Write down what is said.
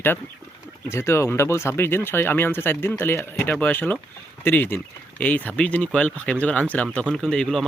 এটা যেহেতু হুন্ডা বল 26 দিন, আমি আনছি 4 দিন, তাহলে এটার বয়স হলো 30 দিন। এই 26 দিনই কয়েল ফাঁকে আমি যখন আনছিলাম তখন কিন্তু এগুলো আমার।